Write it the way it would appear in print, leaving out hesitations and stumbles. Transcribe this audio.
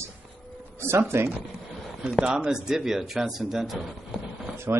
Something. The Dhama is Divya, transcendental. So